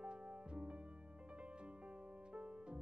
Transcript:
(no speech)